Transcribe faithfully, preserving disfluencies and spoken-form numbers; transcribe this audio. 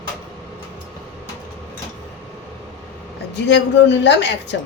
আর জিরে গুঁড়ো নিলাম এক চামচ।